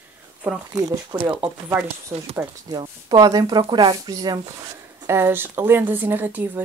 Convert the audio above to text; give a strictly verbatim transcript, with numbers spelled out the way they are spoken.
Foram recolhidas por ele ou por várias pessoas perto dele. Podem procurar, por exemplo, as lendas e narrativas.